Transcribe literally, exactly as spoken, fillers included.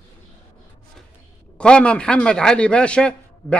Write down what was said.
قام محمد علي باشا.